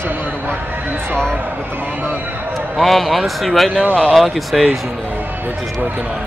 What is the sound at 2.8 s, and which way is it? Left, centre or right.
Speech, centre.